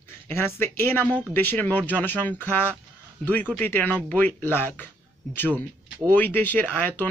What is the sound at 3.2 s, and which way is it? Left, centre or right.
A man's voice, centre.